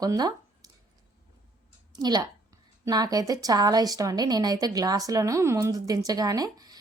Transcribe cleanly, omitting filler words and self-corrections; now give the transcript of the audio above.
ఉందో. ఇలా నాకైతే చాలా ఇష్టం అండి. నేనైతే గ్లాసులను ముందు దించగానే.